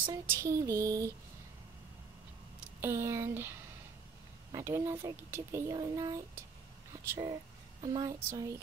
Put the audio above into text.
Some TV, and I might do another YouTube video tonight. Not sure. I might. Sorry.